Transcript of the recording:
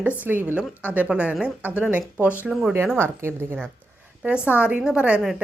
സ്ലീവിലും അതേപോലെ തന്നെ അതിന് നെക്ക് പോർഷനിലും കൂടിയാണ് വർക്ക് ചെയ്തിരിക്കുന്നത്. പിന്നെ സാരി എന്ന് പറയാനായിട്ട്.